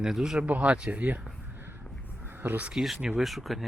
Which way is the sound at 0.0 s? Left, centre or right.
Centre.